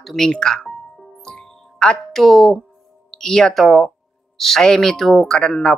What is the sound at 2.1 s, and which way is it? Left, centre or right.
Speech, centre.